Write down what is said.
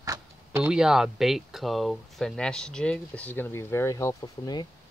Booyah Bait Co. Finesse Jig. This is going to be very helpful for me.